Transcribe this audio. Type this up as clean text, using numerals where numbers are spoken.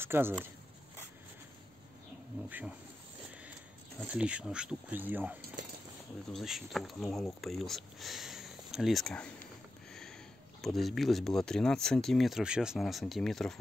Рассказывать. В общем, отличную штуку сделал. Вот эту защиту. Вот он, уголок появился. Леска подизбилась, была 13 сантиметров, сейчас, наверное, сантиметров.